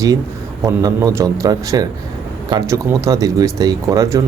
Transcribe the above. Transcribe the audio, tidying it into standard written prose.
Engine, অন্যান্য যন্ত্রাংশের কার্যক্ষমতা দীর্ঘস্থায়ী করার জন্য।